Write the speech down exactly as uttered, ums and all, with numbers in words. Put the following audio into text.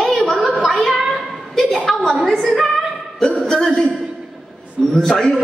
揾乜鬼啊？一嘢勾暈佢先啦！等等陣先，唔使。